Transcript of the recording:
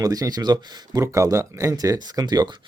Olmadığı için içimiz o buruk kaldı. Enti, sıkıntı yok.